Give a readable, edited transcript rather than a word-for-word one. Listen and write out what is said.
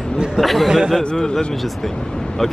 Let me just think.